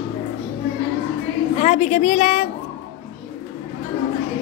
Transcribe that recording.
أبي جميلة.